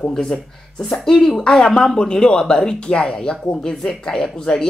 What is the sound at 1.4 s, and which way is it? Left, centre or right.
Speech, left.